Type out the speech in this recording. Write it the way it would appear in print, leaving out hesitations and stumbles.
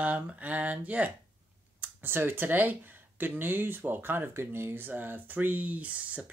And yeah, so today, good news, well, kind of good news, three